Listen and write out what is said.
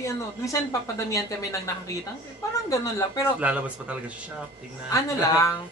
Ano, minsan papadamihan kami ng nakakita. Parang ganun lang. Pero Lalabas pa talaga sa shop, tingnan. Ano lang,